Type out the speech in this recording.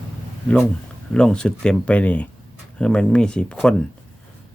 ลงชุดเต็มไปนี่คือมันมี10คน